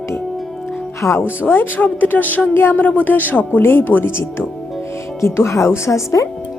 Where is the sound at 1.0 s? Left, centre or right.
Left.